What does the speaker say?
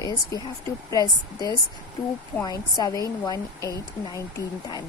Is we have to press this 2.718 19 times.